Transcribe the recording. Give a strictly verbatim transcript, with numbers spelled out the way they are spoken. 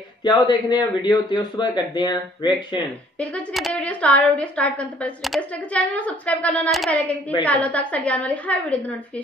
ते आओ देखने हैं वीडियो ते उस बाद करते हैं रिएक्शन। बिल्कुल करते video start. Video start करने तो पहले रिक्वेस्ट है कि चैनल को सब्सक्राइब कर लो, नाले bell icon click कर लो ताकि साडी आने वाली हर वीडियो दी नोटिफिकेशन।